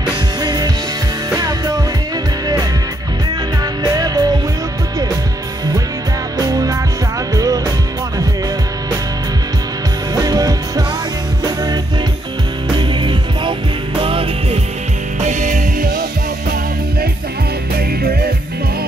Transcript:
We didn't have no internet, and I never will forget the way that moonlight shined up on her hair. We were trying different things, we were smoking funny things, making love out by the lake to our favorite song.